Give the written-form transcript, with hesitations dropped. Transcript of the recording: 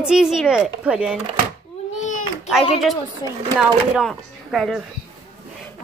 It's easy to put in. I could just, no, we don't. Kind of.